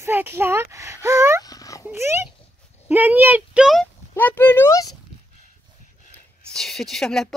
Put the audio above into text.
Faites là, hein? Dis, Nani, elle tond la pelouse? Tu fermes la porte.